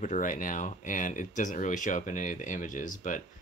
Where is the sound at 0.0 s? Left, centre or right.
Left.